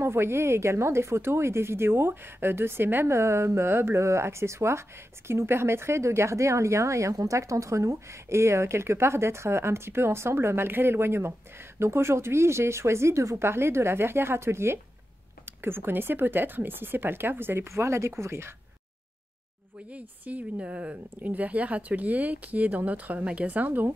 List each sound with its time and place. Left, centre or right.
0.0 s speech: right
19.9 s speech: right